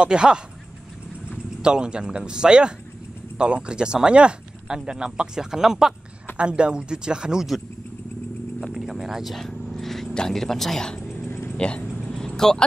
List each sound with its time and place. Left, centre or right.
0.0 s speech: centre
1.6 s speech: centre
6.3 s speech: right
8.7 s a sound: centre
9.3 s vehicle: centre
10.1 s speech: centre
11.2 s a sound: left
11.5 s speech: centre
12.1 s vehicle: centre